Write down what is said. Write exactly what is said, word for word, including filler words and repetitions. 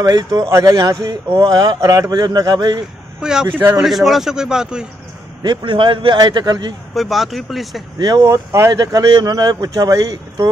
भाई तो आ जा यहाँ से, वो आया और आठ बजे, उन्होंने कहा भाई कोई आपकी पुलिस वालों से कोई बात हुई? नहीं, पुलिस वाले भी आए थे कल जी। कोई बात हुई पुलिस से? ये वो आए थे कल ही, उन्होंने पूछा भाई तो।